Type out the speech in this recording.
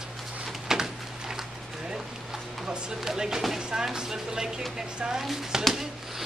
Good. How about slip that leg kick next time? Slip the leg kick next time. Slip it.